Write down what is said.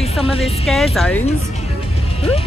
Some of the scare zones.